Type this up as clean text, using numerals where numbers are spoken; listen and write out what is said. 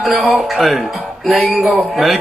Hey. Now you can go. Now you